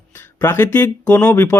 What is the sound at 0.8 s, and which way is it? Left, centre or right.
Speech, centre.